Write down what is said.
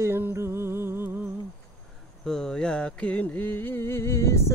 Rindu, ku yakin.